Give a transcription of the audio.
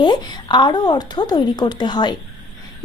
আরও অর্থ তৈরি করতে হয়।